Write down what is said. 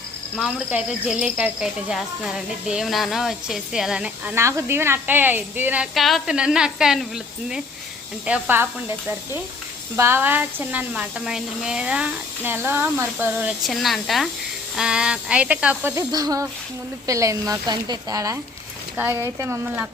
మామిడికాయ అయితే జల్లీ కేక్ అయితే చేస్తున్నారండి. దేవునాన్న వచ్చేసి అలానే నాకు దీవెన అక్కయ్య, దీవెన అక్క అవుతుంది, నన్ను అక్క అని పిలుస్తుంది. అంటే పాప ఉండేసరికి బావ చిన్న అనమాట, మహేంద్ర మీద నెల మరి చిన్న అంట. అయితే కాకపోతే బావ ముందు పెళ్ళైంది మాకు, అంతే తేడా. కాగా అయితే మమ్మల్ని.